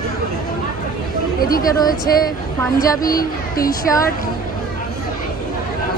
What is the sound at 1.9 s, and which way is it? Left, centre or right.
Speech, left.